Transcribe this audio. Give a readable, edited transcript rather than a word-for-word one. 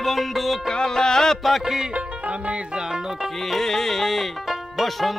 বন্ধু কালা পাখি আমি জানো কি বসন্ত।